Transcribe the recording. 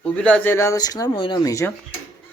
Bu biraz ele alışkın ama oynamayacağım.